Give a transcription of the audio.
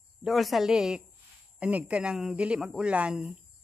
Dool sa lake, anig kanang dili mag-ulan.